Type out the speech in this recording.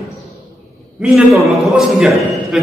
ꯃꯤꯅ ꯇꯧꯔꯝꯕ ꯊꯕꯛꯁꯤꯡꯁꯦ।